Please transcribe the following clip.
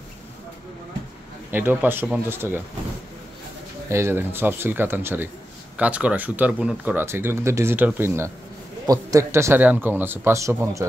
এটাও 550 টাকা। এই যে দেখেন সফট সিল্ক কাতান শাড়ি, কাজ করা, সুতার বুনট করা আছে। এগুলো কিন্তু ডিজিটাল প্রিন্ট না, প্রত্যেকটা শাড়ি আনকমন আছে। 550।